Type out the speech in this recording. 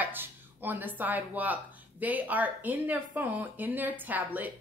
On the sidewalk. They are in their phone, in their tablet.